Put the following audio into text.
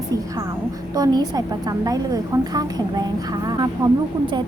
สีขาว ตัวนี้ใส่ประจำได้เลยค่อนข้างแข็งแรงค่ะ มาพร้อมลูกกุญแจ